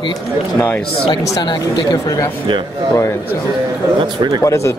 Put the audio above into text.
Nice. I can stand and actually take your photograph. Yeah. Right. That's really What is it?